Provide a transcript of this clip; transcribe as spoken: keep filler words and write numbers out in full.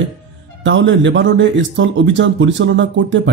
তাহলে লেবাননে স্থল অভিযান পরিচালনা করতে পারে।